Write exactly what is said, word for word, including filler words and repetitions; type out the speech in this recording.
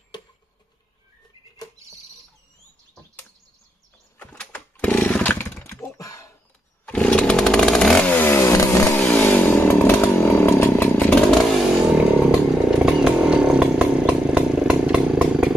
Oh.